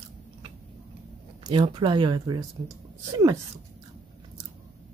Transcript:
에어프라이어에 돌렸으면 훨씬 맛있었겠다.